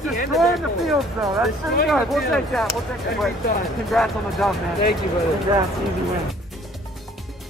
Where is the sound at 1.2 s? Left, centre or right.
Centre.